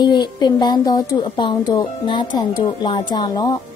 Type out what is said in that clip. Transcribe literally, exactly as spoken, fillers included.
၍ပင်ပန်းသောသူအပေါင်းတို့ငါထံသို့လာကြလော့။